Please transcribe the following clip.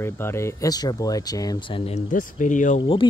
Everybody, it's your boy James, and in this video we'll be